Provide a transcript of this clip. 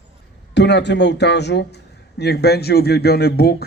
Tu na tym ołtarzu niech będzie uwielbiony Bóg.